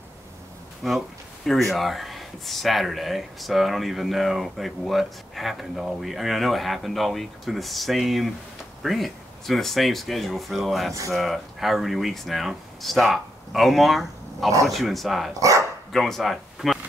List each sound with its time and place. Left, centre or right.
0.8 s speech: centre
15.3 s speech: right
15.9 s speech: centre